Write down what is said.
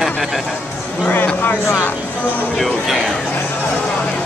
We're at Hard Rock. Do what we can.